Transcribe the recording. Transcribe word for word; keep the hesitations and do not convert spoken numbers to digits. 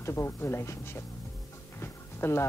Relationship. The love.